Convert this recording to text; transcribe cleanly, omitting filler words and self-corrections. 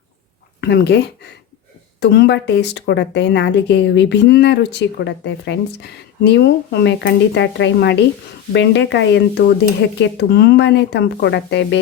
ನಮಗೆ ತುಂಬ ಟೇಸ್ಟ್ ಕೊಡುತ್ತೆ, ನಾಲಿಗೆ ವಿಭಿನ್ನ ರುಚಿ ಕೊಡುತ್ತೆ ಫ್ರೆಂಡ್ಸ್. ನೀವು ಒಮ್ಮೆ ಖಂಡಿತ ಟ್ರೈ ಮಾಡಿ. ಬೆಂಡೆಕಾಯಿ ಅಂತೂ ದೇಹಕ್ಕೆ ತುಂಬಾ ತಂಪು ಕೊಡುತ್ತೆ.